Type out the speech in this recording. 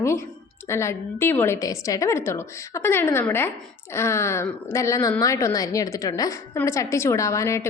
നല്ല അടിപൊളി ടേസ്റ്റായിട്ട് വരത്തുള്ളൂ. അപ്പം വേണ്ട നമ്മുടെ ഇതെല്ലാം നന്നായിട്ടൊന്ന് അരിഞ്ഞെടുത്തിട്ടുണ്ട്. നമ്മുടെ ചട്ടി ചൂടാവാനായിട്ട്.